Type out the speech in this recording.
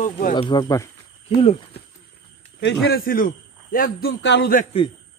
আল্লাহু আকবার। কি হলো? এইখানে ছিল, একদম কালো দেখতে।